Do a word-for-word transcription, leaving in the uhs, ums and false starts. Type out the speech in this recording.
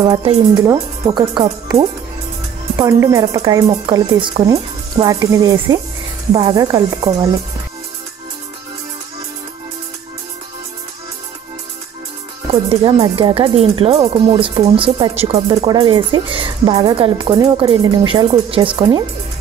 తర్వాత ఇందులో ఒక కప్పు పండు మిరపకాయ ముక్కలు తీసుకొని వాటిని వేసి బాగా కలుపుకోవాలి. కొద్దిగా మగ్గాక దీంట్లో ఒక మూడు స్పూన్స్ పచ్చి కొబ్బరి కూడా వేసి బాగా కలుపుకొని ఒక రెండు నిమిషాలు కుక్ చేసుకొని.